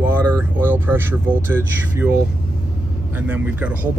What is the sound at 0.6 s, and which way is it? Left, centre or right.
Speech, centre.